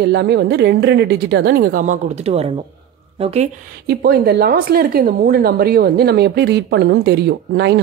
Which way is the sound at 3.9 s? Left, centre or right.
Right.